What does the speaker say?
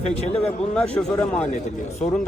Menekşeli ve bunlar şoföre mal ediliyor. Sorun.